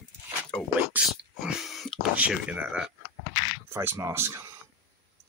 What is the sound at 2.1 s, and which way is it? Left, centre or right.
Speech, right.